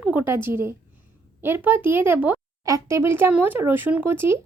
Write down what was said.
গোটা জিরে। এরপর দিয়ে দেব 1 টেবিল চামচ রসুন কুচি।